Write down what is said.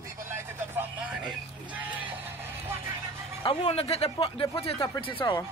I want to get the potato pretty sour.